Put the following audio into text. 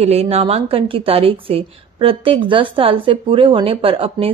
के लिए नामांकन की तारीख से प्रत्येक 10 साल से पूरे होने पर अपने।